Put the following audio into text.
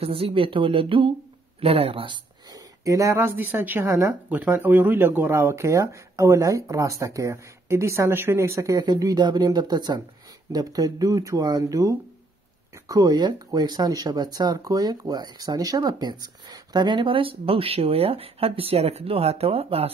نزیک بێتەوە لە دوو لە لای ڕاست. ئێ لای ڕاست دیسان چی هەنە؟ گوتمان ئەوەی ڕووی لە گۆڕاوەکەیە ئەوە لای ڕاستەکەیە. ئێ دیسان لە شوێنی x ەکە یەکە دووی دابنێم دەبتە چەند؟ دەبتە دوو توان دوو کۆ یەک و یەکسانیشە بە چار کۆ یەک و یەکسانیشە بە پێنج. قوتابیانی بەڕێز بەو شێوەیە هەر پرسیارەکەت لۆ هاتەوە بە.